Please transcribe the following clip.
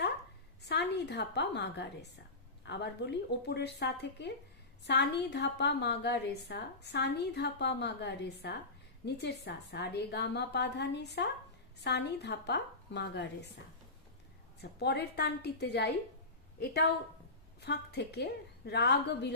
সানি ধাপা মাগা racer. আবার বলি, ওপরের সা থেকে সানি ধাপা মাগা রেসা, সানি ধাপা মাগা রেসা, নিচের সা সা রে গা মা পা ধা নি সা, সানি ধাপা মাগা রেসা। আচ্ছা, পরের তানটিতে যাই, এটাও ফাঁক থেকে রাগ।